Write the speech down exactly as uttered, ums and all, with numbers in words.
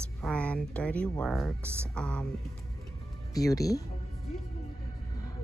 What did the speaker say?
Brand Dirty Works um, Beauty.